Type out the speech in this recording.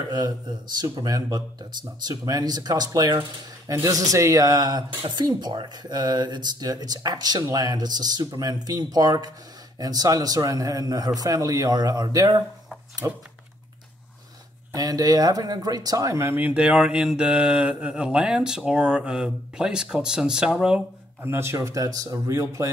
Superman, but that's not Superman. He's a cosplayer. And this is a theme park. It's Actionland. It's a Superman theme park. And Silencer and her family are there. Oh. And they are having a great time. I mean, they are in the land or a place called Sansaro. I'm not sure if that's a real place.